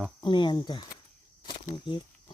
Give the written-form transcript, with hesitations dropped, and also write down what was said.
แม่นจ้ะ นี่อีก